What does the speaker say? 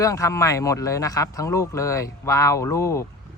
รื่องทำใหม่หมดเลยนะครับ ทั้งลูกเลย วาล์วลูก